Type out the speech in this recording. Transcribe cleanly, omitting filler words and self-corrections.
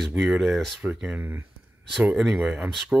Weird ass freaking. So anyway, I'm scrolling.